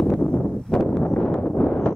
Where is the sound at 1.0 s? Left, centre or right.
Left.